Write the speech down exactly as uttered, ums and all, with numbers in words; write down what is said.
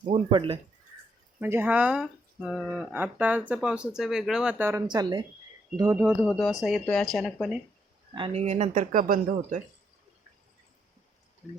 ऊन पडलं. म्हणजे हा आत्ताचं पावसाचं वेगळं वातावरण चाललं आहे. धो धो धो धो असा येतोय अचानकपणे आणि नंतर क बंद होतोय.